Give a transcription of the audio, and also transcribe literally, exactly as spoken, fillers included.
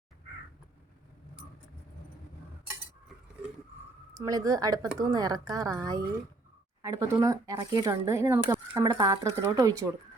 നമ്മളിത് അടുപ്പത്തുനിന്ന് ഇറക്കാറായി. അടുപ്പത്തുനിന്ന് ഇറക്കിയിട്ടുണ്ട്. ഇനി നമുക്ക് നമ്മുടെ പാത്രത്തിലോട്ട് ഒഴിച്ചു കൊടുക്കാം.